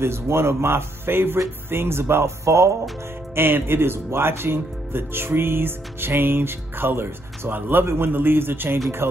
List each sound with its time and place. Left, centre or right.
0.0 s speech: right
3.3 s speech: right